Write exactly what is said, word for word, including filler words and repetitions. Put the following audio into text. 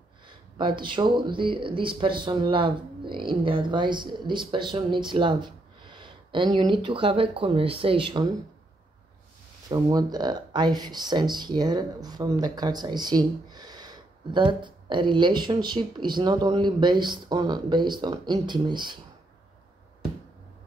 But show the, this person love. In the advice, this person needs love. And you need to have a conversation, from what uh, I sense here, from the cards I see, that a relationship is not only based on based on intimacy.